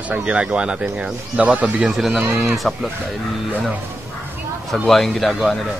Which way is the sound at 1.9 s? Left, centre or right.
Centre.